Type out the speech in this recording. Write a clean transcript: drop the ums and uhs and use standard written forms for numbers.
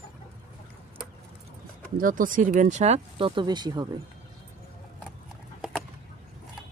যত ছিঁড়বেন শাক তত বেশি হবে।